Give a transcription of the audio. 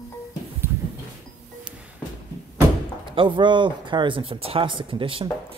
Overall, car is in fantastic condition.